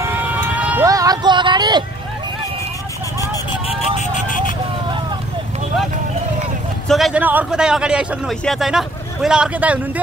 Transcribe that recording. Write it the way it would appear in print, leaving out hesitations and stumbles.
ओ अर्को अगाडि। So guys हैन अर्को दाइ अगाडि आइसक्नु भइसकेको छ हैन, पहिला अर्कै दाइ हुनुहुन्थ्यो।